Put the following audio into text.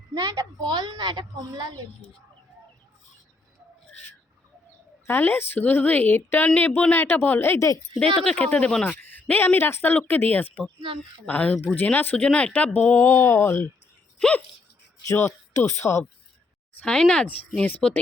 না, এটা বল না, এটা কমলা লেবু। তাহলে শুধু শুধু এটা নেবো না, এটা বল। এই দে দে, তোকে খেতে দেবো না, দে, আমি রাস্তার লোককে দিয়ে আসবো। না, আমি খাবো। আর বুঝে না সুঝে না, এটা বল। যত সব। সাইনাজ নেশপতি।